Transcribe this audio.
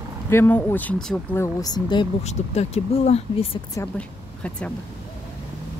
Прямо очень теплая осень. Дай бог, чтобы так и было весь октябрь хотя бы.